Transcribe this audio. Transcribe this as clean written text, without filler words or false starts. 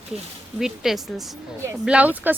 Okay, with tassels. Blouse कसं?